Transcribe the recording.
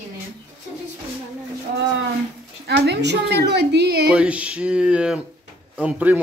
Avem și o melodie. Păi și în primul